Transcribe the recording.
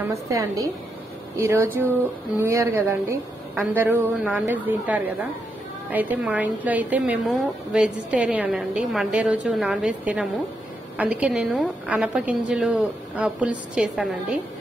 నమస్తే అండి. ఈరోజు న్యూ ఇయర్ కదండి, అందరూ నాన్ వెజ్ తింటారు కదా. అయితే మా ఇంట్లో అయితే మేము వెజిటేరియన్ అండి. మండే రోజు నాన్ వెజ్ తినము. అందుకే నేను అనపగింజలు పులుసు చేశానండి.